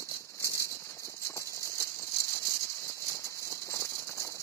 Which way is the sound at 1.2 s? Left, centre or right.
Left.